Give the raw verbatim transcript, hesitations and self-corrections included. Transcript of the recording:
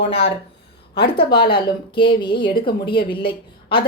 போனார். அடுத்த பாலாலும் கேவியை எடுக்க முடியவில்லை.